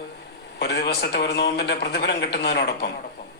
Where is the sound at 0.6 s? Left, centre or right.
Left.